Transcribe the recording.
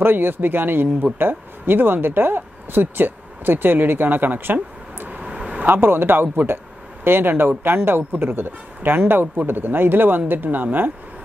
அப்புறம் யூஎஸ்பிக்கான இன்புட்டு, இது வந்துட்டு சுவிட்சு எல்இடிக்கான கனெக்ஷன். அப்புறம் வந்துட்டு அவுட்புட்டு. ஏன் ரெண்டு அவுட்புட் இருக்குது? ரெண்டு அவுட்புட் இருக்குன்னா இதில் வந்துட்டு நாம்